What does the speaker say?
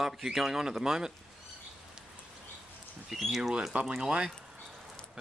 Barbecue going on at the moment. If you can hear all that bubbling away.